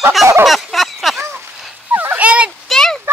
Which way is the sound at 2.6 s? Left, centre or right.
Centre.